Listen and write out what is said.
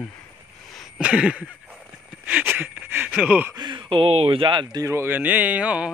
Oh, jadi rok ni. Oh.